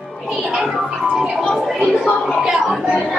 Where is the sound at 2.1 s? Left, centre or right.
Centre.